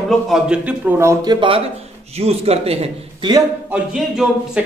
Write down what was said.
हम लोग objective pronoun के बाद यूज करते हैं। क्लियर? और ये जो